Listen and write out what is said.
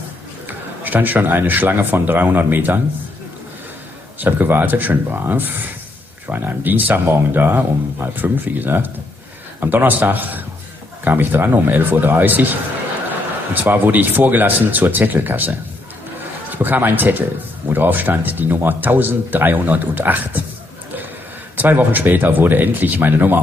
Stand schon eine Schlange von 300 Metern. Ich habe gewartet, schön brav. Ich war an einem Dienstagmorgen da, um 4:30, wie gesagt. Am Donnerstag kam ich dran, um 11:30 Uhr. Und zwar wurde ich vorgelassen zur Zettelkasse. Ich bekam einen Zettel, wo drauf stand die Nummer 1308. 2 Wochen später wurde endlich meine Nummer